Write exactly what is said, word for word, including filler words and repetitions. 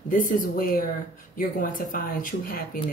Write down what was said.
This is where you're going to find true happiness.